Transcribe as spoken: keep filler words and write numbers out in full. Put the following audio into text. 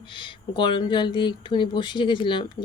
গরম জল দিয়ে একটুখানি বসিয়ে রেখেছিলাম।